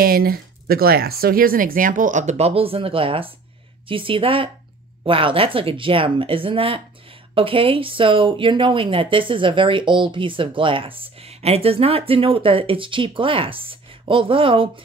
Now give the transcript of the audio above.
In the glass. So here's an example of the bubbles in the glass. Do you see that? Wow, that's like a gem, isn't that? Okay, so you're knowing that this is a very old piece of glass, and it does not denote that it's cheap glass. Although